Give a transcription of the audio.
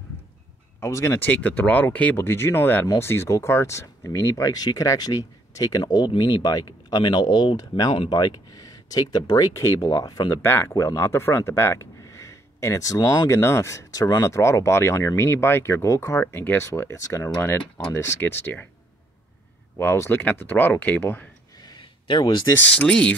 I was going to take the throttle cable. Did you know that most of these go-karts and mini bikes, you could actually take an old mini bike, I mean an old mountain bike, take the brake cable off from the back, well, not the front, the back, and it's long enough to run a throttle body on your mini bike, your go-kart, and guess what? It's going to run it on this skid steer. Well, I was looking at the throttle cable. There was this sleeve.